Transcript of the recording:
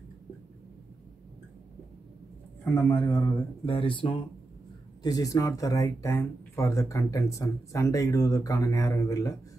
அந்த மாதிரி வர்றது. There is no, this is not the right time for the contention. சண்டையிடுவதற்கான நேரம் இது இல்லை.